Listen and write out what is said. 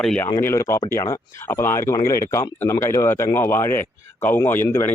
പറയില്ല, അങ്ങനെയുള്ള ഒരു പ്രോപ്പർട്ടിയാണ്. അപ്പോൾ ആർക്ക് വേണമെങ്കിലും എടുക്കാം. നമുക്കതിൽ തെങ്ങോ വാഴയോ കവുങ്ങോ എന്ത് വേണമെങ്കിലും.